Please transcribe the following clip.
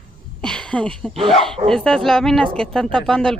Estas láminas que están tapando el